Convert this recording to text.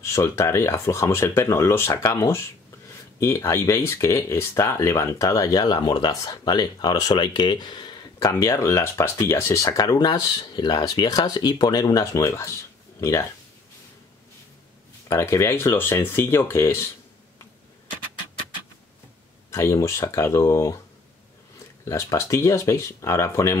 Soltar, aflojamos el perno, lo sacamos y ahí veis que está levantada ya la mordaza, ¿vale? Ahora solo hay que cambiar las pastillas, es sacar unas, las viejas, y poner unas nuevas. Mirad, para que veáis lo sencillo que es. Ahí hemos sacado las pastillas, ¿veis? Ahora ponemos